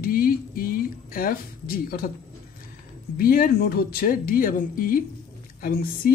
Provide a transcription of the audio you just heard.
DEFG, অর্থাৎ B এর node হচ্ছে ডি এবং ই, এবং সি।